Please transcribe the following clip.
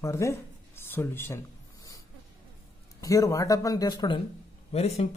For the solution. Here what happened, dear student, very simple.